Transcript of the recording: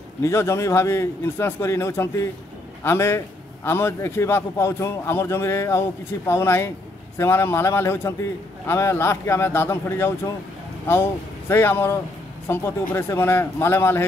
ନିଜ ଜମି ଭାବି ଇନ୍ସୁରାନ୍ସ କରି ନେଉଛନ୍ତି। ଆମେ ଦେଖିବାକୁ ପାଉଛୁ, ଆମର ଜମିରେ ଆଉ କିଛି ପାଉନାହିଁ, ସେମାନେ ମାଲେ ମାଲେ ହେଉଛନ୍ତି। ଆମେ ଲାଷ୍ଟକେ ଆମେ ଦାଦନ ଖଟି ଯାଉଛୁ, ଆଉ ସେଇ ଆମର ସମ୍ପତ୍ତି ଉପରେ ସେମାନେ ମାଲେ ମାଲେ।